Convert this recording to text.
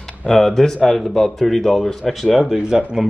This added about $30. Actually, I have the exact number.